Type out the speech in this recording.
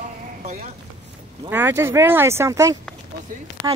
I just realized something.